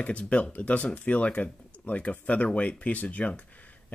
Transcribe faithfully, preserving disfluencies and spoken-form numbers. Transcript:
It's built. It doesn't feel like a like a featherweight piece of junk.